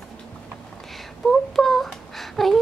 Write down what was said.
Bobo, are you